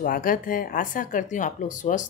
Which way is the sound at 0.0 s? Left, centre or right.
Left.